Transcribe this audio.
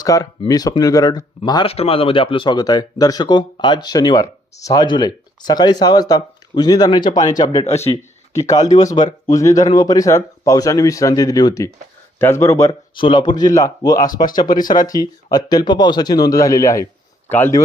नमस्कार, मी स्वप्नील गरड, महाराष्ट्र माझामध्ये आपलं स्वागत आहे. दर्शको, आज शनिवार 6 जुलै सकाळी 6 वाजता उजनी धरणाच्या पाण्याची अपडेट अशी की काल दिवसभर उजनी धरण व परिसरात पावसाने विश्रांती दिली होती. त्याचबरोबर सोलापूर जिल्हा व आसपासच्या परिसरातही अत्यल्प पावसाची नोंद झालेली आहे. काल दिवस.